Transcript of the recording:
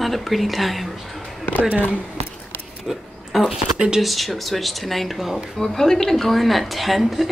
Not a pretty time, but oh, it just switched to 9:12. We're probably gonna go in at 10 today.